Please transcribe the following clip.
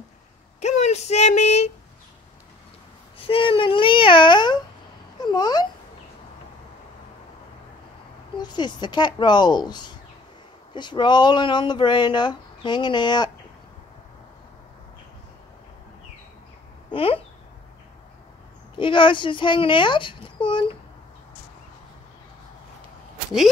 Come on, Sammy. Sam and Leo. Come on. What's this? The cat rolls. Just rolling on the veranda, hanging out. Hmm? You guys just hanging out? Come on.